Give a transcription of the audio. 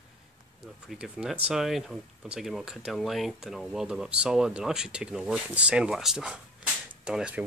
They look pretty good from that side. Once I get them all cut down length, then I'll weld them up solid. Then I'll actually take them to work and sandblast them. Don't ask me.